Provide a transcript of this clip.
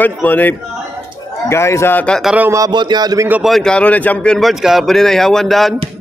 Mo na guys, sa karon maabot nga Domingo po, karon na champion birds, ka pwede na ihawan daan.